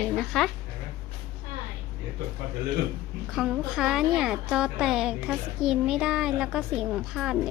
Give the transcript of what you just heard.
นะคะ ใช่ เดี๋ยวจดก่อนจะลืม ของลูกค้าเนี่ยจอแตก touch screen ไม่ได้แล้วก็สีของภาพเนี่ย